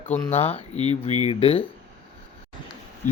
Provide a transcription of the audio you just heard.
ഈ വീട്.